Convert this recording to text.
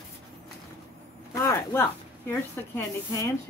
All right, well, here's the candy canes.